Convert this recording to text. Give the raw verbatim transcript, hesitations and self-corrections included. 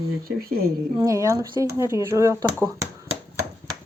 Це всі ріжуть. Ні, я всі не ріжу, я отако.